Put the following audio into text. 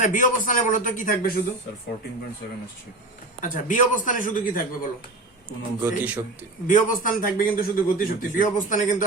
B অবস্থানে বলো তো কি থাকবে শুধু? স্যার, 14.7 আসছে। আচ্ছা, বি অবস্থানে শুধু কি থাকবে বলো? গতি শক্তি। বি অবস্থানে থাকবে কিন্তু শুধু গতিশক্তি। বি অবস্থানে কিন্তু।